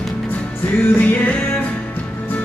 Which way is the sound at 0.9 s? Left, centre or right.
Left.